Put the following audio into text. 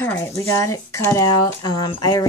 All right, we got it cut out. I already